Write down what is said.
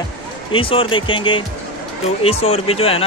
इस ओर देखेंगे तो इस ओर भी जो है ना।